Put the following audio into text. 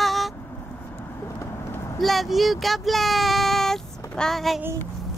Love you. God bless. Bye.